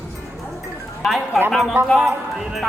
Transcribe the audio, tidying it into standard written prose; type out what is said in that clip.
ซ้ายขวาตามองกล้อง